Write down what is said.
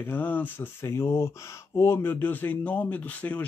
Esperança, Senhor. Oh, meu Deus, em nome do Senhor.